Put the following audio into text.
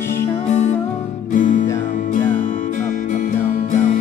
Shine on me. Down, down, up, up, down, down.